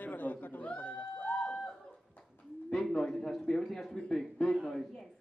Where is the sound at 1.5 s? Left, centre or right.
Centre.